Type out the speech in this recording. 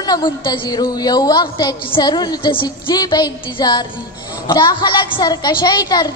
منتظرو، یو وخت دی چې سرونو د سجدې په انتظار دي. دا خلک سرکشۍ تر.